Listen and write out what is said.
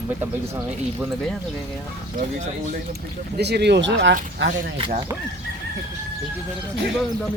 Tambay-tambay ko sa mga ibon na ganyan. Ganyan, ganyan. Bagay sa kulay ng pickup. Hindi seryoso, akin ang isa. Thank you very much. Di ba ang dami?